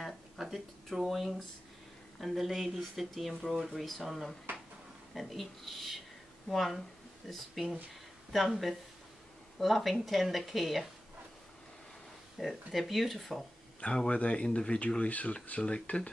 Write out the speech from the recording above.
I did the drawings and the ladies did the embroideries on them, and each one has been done with loving tender care. They're beautiful. How were they individually selected?